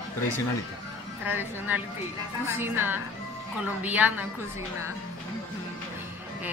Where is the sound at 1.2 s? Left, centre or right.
Centre.